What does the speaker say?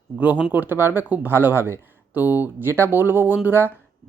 গ্রহণ করতে পারবে খুব ভালোভাবে। তো যেটা বলবো বন্ধুরা,